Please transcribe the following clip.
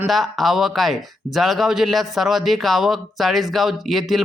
आवक आहे. जळगाव जिल्ह्यात सर्वाधिक आवक चाळीसगाव येथील.